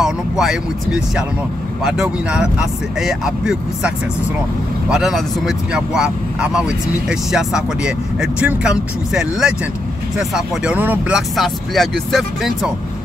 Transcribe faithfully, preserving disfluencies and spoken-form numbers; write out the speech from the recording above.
Ɔno boa yɛ mu tumi ahyia no no wada mu nyinaa ase. Ɛyɛ Abeku Success so no wada no ase sɛ ɔmatumi aboa ama wɔatumi ahyia Sarkodie. A dream come true sɛ legend sɛ Sarkodie ɔno no Black Stars player Joseph Paintsil.